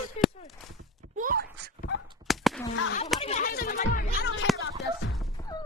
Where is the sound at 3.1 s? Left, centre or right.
Left.